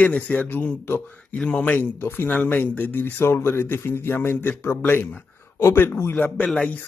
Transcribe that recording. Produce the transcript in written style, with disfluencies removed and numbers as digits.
Ritiene sia giunto il momento, finalmente, di risolvere definitivamente il problema? O per lui la bella